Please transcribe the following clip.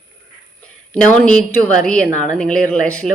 No need to worry എന്നാണ്. നിങ്ങൾ ഈ റിലേഷനിൽ.